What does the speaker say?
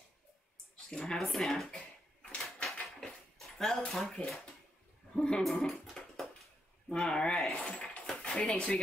Just gonna have a snack. That was crunchy. All right. What do you think? Should we